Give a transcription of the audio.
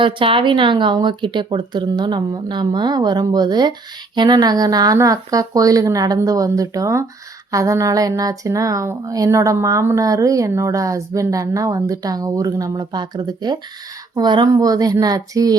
சாவி நாங்கள் அவங்கக்கிட்டே கொடுத்துருந்தோம். நம்ம வரும்போது. ஏன்னா நானும் அக்கா கோயிலுக்கு நடந்து வந்துட்டோம். அதனால் என்னாச்சுன்னா, என்னோடய மாமனார் என்னோடய ஹஸ்பண்ட் அண்ணா வந்துட்டாங்க ஊருக்கு நம்மளை பார்க்குறதுக்கு. வரும்போது என்னாச்சு,